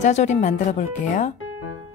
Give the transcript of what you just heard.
감자조림 만들어 볼게요.